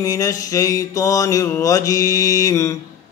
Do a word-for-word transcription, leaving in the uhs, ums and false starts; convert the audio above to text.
من الشيطان الرجيم.